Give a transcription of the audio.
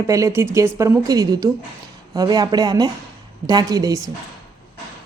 પહેલેથી જ ગેસ પર મૂકી દીધું હતું. હવે આપણે આને ઢાંકી દઈશું.